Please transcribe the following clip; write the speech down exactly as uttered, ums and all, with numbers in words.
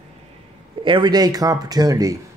Everyday Opportunity.